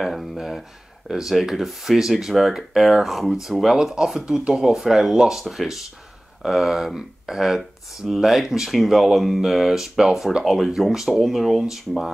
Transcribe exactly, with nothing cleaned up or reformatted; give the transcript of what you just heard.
En uh, zeker de physics werken erg goed, hoewel het af en toe toch wel vrij lastig is. Uh, het lijkt misschien wel een uh, spel voor de allerjongsten onder ons, maar.